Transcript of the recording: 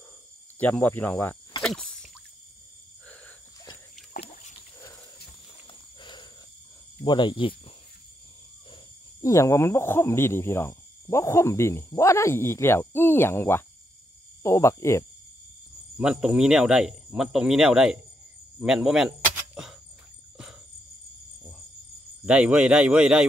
แจ่มบ่พี่น้องว่า บ่ได้อีก อีหยังวะ มันบ่คมดีนี่พี่น้อง บ่คมดีนี่ บ่ได้อีกแล้ว อีหยังวะ โตบักเอฟ มันต้องมีแนวได้ มันต้องมีแนวได้ แม่นบ่แม่น ได้เว้ย ได้เว้ย ได้